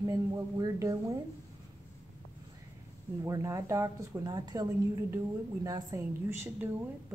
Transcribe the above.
What we're doing. We're not doctors. We're not telling you to do it. We're not saying you should do it.